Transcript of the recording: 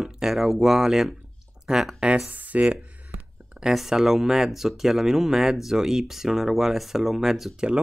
era uguale a S alla 1 mezzo t alla meno 1 mezzo, y era uguale a s alla 1 mezzo t alla